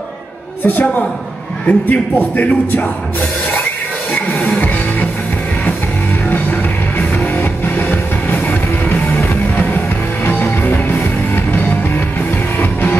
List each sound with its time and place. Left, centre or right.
0.7 s a man's voice: left
4.1 s music: left
7.0 s music: left